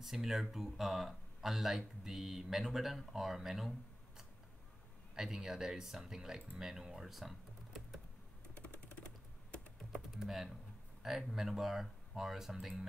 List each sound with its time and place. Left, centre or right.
0.0 s speech: centre
5.1 s speech: centre
8.6 s typing: left
10.1 s speech: centre